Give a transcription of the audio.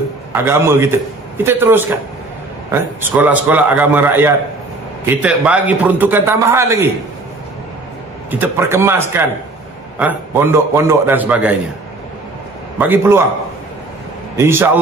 Agama kita. Kita teruskan. Sekolah-sekolah agama rakyat, kita bagi peruntukan tambahan lagi. Kita perkemaskan pondok-pondok dan sebagainya. Bagi peluang. InsyaAllah.